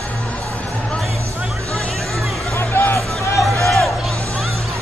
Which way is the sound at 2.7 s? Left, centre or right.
Left.